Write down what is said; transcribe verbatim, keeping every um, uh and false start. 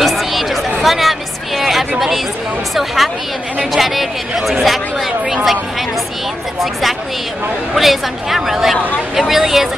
You see just a fun atmosphere, everybody's so happy and energetic, and it's exactly what it brings, like behind the scenes. It's exactly what it is on camera. Like, it really is a